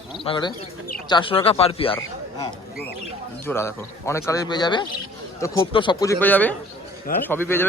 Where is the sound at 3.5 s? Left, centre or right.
Centre.